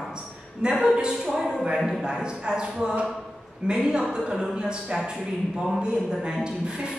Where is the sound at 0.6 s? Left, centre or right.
Right.